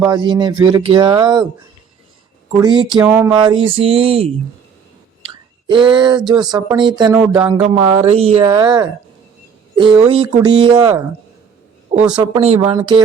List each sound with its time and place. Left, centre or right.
0.0 s speech: centre
2.6 s speech: centre
3.0 s a sound: centre
3.5 s speech: centre
5.6 s speech: centre
12.2 s speech: centre